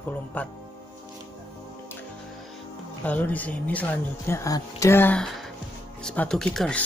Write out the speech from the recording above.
Lalu di sini selanjutnya ada sepatu kickers.